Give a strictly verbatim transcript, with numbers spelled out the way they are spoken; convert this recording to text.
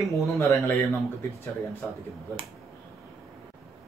മൂന്ന് നിറങ്ങളെയും നമുക്ക് തിരിച്ചറിയാൻ സാധിക്കുന്നത്.